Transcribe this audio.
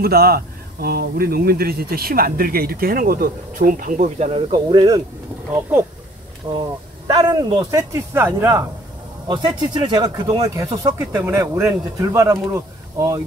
다 우리 농민들이 진짜 힘 안 들게 이렇게 해놓은 것도 좋은 방법이잖아요. 그러니까 올해는 꼭 다른 뭐 세티스 아니라 세티스를 제가 그동안 계속 썼기 때문에 올해는 이제 들바람으로.